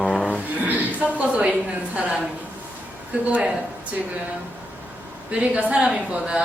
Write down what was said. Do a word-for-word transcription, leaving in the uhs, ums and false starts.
섞어서 있는 사람이 그거에 지금 우리가 사람이보다.